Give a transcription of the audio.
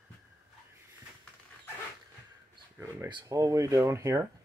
So we got a nice hallway down here.